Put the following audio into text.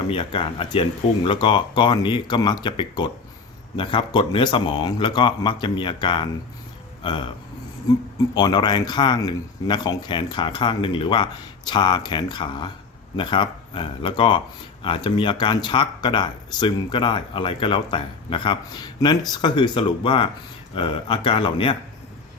มีอาการอาเจียนพุ่ง แล้วก็ก้อนนี้ก็มักจะไปกด นะครับกดเนื้อสมองแล้วก็มักจะมีอาการ อ่อนแรงข้างหนึ่งนะของแขนขาข้างหนึ่งหรือว่าชาแขนขานะครับแล้วก็อาจจะมีอาการชักก็ได้ซึมก็ได้อะไรก็แล้วแต่นะครับนั่นก็คือสรุปว่า อาการเหล่านี้